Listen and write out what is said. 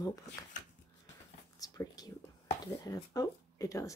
Notebook. It's pretty cute. Did it have? Oh, it does.